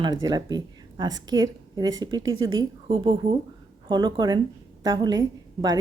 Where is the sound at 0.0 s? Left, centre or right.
Centre.